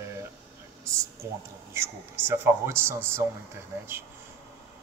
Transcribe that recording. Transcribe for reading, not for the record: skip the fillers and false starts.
Contra, desculpa. Se é a favor de sanção na internet.